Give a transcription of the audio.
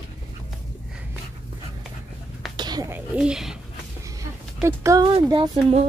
Okay. The going down some more.